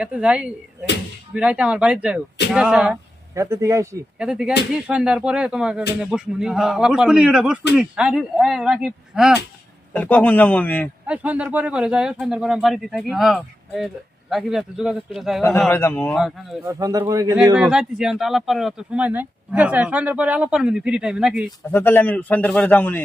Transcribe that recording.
এত যাই, তুমি রাইতে আমার বাড়িতে যাও, ঠিক আছে? খেতে থেকে আইসি। এত থেকে আইছি, সন্ধ্যার পরে তোমাকে ওখানে বসমুনি, আলাপ বসকুনি, ওটা বসকুনি। হ্যাঁ, রাকিব। হ্যাঁ। তাহলে কখন যাবো আমি? এই সন্ধ্যার পরে পরে যাই, সন্ধ্যার পরে আমি বাড়িতে থাকি। হ্যাঁ। এই রাকিব এত যোগাযোগ করে যাই। সন্ধ্যার পরে যাবো। হ্যাঁ, সন্ধ্যার পরে। সন্ধ্যার পরে গেলে আমি এক জায়গায় যাইতেছি, এখন তো আলাপ করার অত সময় নাই, ঠিক আছে? সন্ধ্যার পরে আলাপ পারবো ফ্রি টাইমে নাকি? আচ্ছা, তাহলে আমি সন্ধ্যার পরে যাবো।